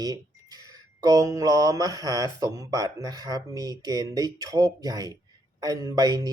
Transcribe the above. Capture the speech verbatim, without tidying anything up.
กงล้อมหาสมบัตินะครับ มีเกณฑ์ได้โชคใหญ่ อันใบนี้